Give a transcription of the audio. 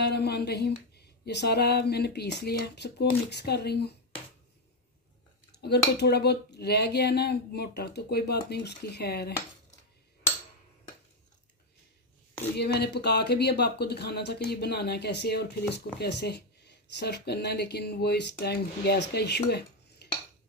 रहमान रहीम। ये सारा मैंने पीस लिया, सबको मिक्स कर रही हूँ। अगर कोई थोड़ा बहुत रह गया ना मोटा तो कोई बात नहीं, उसकी खैर है। तो ये मैंने पका के भी अब आपको दिखाना था कि ये बनाना कैसे है और फिर इसको कैसे सर्व करना है, लेकिन वो इस टाइम गैस का इशू है।